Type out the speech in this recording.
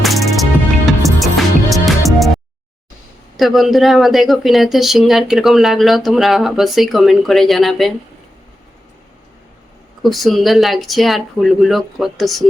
তো বন্ধুরা, আমাদের গোপীনাথের সিঙ্গার কিরকম লাগলো তোমরা অবশ্যই কমেন্ট করে জানাবে। খুব সুন্দর লাগছে, আর ফুলগুলো কত সুন্দর।